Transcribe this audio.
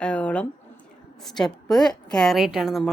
ഓളം സ്റ്റെപ്പ് കയറിയിട്ടാണ് നമ്മൾ.